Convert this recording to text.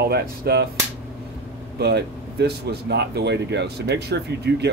All that stuff, but this was not the way to go. So make sure if you do get